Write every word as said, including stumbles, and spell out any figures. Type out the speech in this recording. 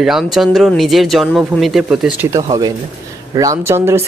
রামচন্দ্র নিজের জন্মভূমিতে প্রতিষ্ঠিত হবেন। রামচন্দ্র।